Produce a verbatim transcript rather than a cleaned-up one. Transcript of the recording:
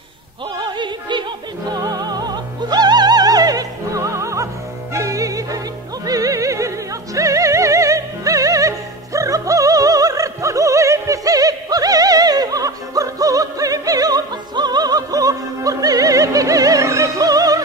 Ahi mia beltà funesta, divenne mille accente, straporta lui mi si voleva, or tutto il mio passato, or me.